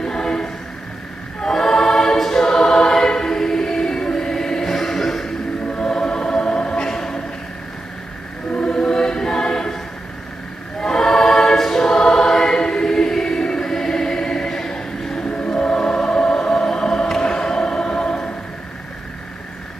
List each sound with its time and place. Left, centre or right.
0.0 s choir: centre
5.8 s music: centre
8.5 s choir: left
10.8 s choir: centre
15.5 s music: centre